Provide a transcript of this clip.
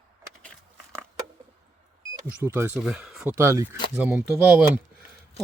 Już tutaj sobie fotelik zamontowałem.